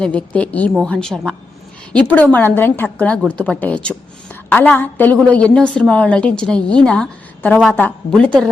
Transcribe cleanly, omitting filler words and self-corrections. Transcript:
వ్యక్తే ఈ మోహన్ శర్మ. ఇప్పుడు మనందరం ఠక్కున గుర్తుపట్టేయచ్చు. అలా తెలుగులో ఎన్నో సినిమాలు నటించిన ఈయన తర్వాత బుల్లితెర.